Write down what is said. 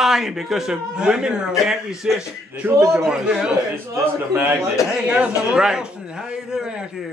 Because the women can't resist troubadours. It's just a magnet. Hey, girls, Right. How you doing out there?